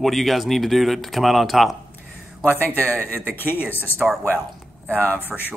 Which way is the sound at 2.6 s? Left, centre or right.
Left.